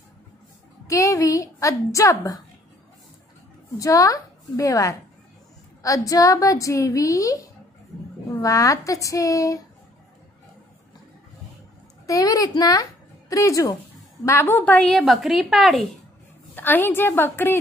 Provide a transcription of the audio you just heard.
કેવી અજબ, જ બે વાર, અજબ જેવી વાત છે. તેવી રીતના ત્રીજું, બાબુભાઈએ બકરી પાળી. અહીં જે બકરી